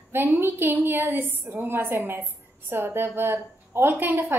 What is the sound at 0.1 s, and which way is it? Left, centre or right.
A woman's voice, right.